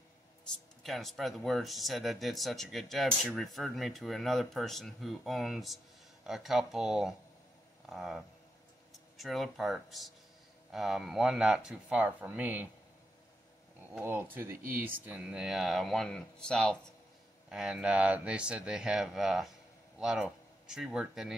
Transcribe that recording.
Kind of spread the word. She said I did such a good job. She referred me to another person who owns a couple trailer parks. One not too far from me, a little to the east, and the one south. And they said they have a lot of tree work that